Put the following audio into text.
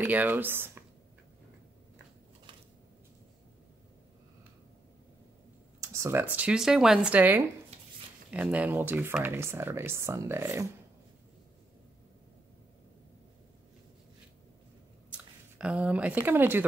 Videos. So that's Tuesday, Wednesday, and then we'll do Friday, Saturday, Sunday. I think I'm going to do the